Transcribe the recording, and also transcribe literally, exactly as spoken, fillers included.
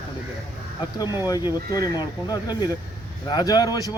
ಮಾಡಿಕೊಂಡಿದ್ದಾರೆ. ಅಕ್ರಮವಾಗಿ ಒತ್ತುವರಿ ಮಾಡಿಕೊಂಡು ಅದರಲ್ಲಿ ರಾಜಾರೋಷ.